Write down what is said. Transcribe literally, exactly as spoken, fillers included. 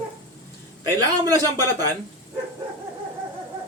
Kailangan mo lang siyang balatan.